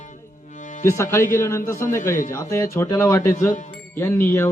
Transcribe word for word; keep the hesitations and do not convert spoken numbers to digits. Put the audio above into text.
ते सकाळी गेल्यानंतर संध्याकाळी यायचे. आता या छोट्याला वाटायचं यांनी या.